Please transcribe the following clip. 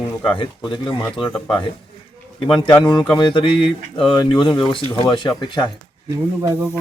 निवडणुका आहेत, तो देखील एक महत्त्वाचा टप्पा आहे. किमान त्या निवडणुकामध्ये तरी नियोजन व्यवस्थित व्हावं अशी अपेक्षा आहे. निवडणूक आयोगाकडून.